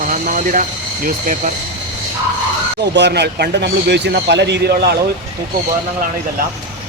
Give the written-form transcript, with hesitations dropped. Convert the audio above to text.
മഹാത്മാഗാന്ധിയുടെ news paper, ഉപകരണങ്ങൾ, പണ്ട് നമ്മൾ ഉപയോഗിച്ചിരുന്ന പല രീതിയിലുള്ള അളവ് തൂക്ക ഉപകരണങ്ങളാണ് ഇതെല്ലാം.